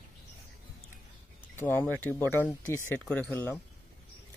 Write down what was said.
তো আমরা টিউব বাটনটি সেট করে ফেললাম।